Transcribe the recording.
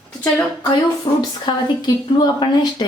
તો ચલો, કયો ફ્રૂટ્સ ખાવાથી કેટલું આપણને